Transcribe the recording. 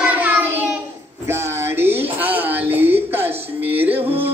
गाडी आली काश्मीर.